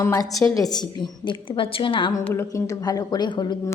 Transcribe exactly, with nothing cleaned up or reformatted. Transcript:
মাছের রেসিপি। দেখতে পাচ্ছ না, আমগুলো কিন্তু ভালো করে হলুদ।